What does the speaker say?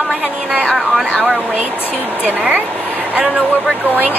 My honey and I are on our way to dinner. I don't know where we're going.